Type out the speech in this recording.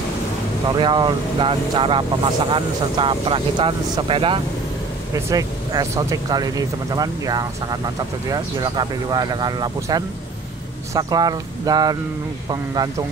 Tutorial dan cara pemasangan serta perakitan sepeda listrik eksotik kali ini teman-teman, yang sangat mantap tentunya, dilengkapi juga dengan lampu sen, saklar dan penggantung.